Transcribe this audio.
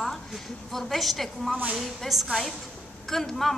Vorbește cu mama ei pe Skype, când mama